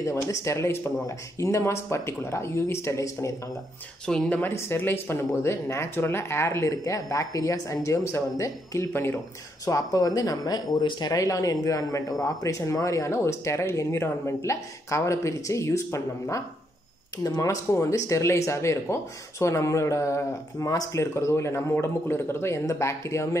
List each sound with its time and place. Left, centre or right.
0.0 s speech: left
4.0 s speech: centre
4.3 s speech: left